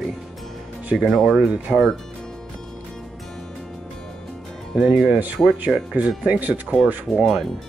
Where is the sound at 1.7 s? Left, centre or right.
Centre.